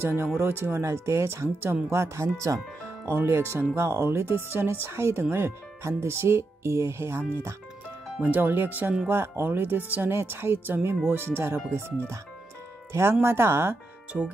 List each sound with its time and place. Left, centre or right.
0.0 s speech: right
12.9 s speech: right
14.1 s speech: centre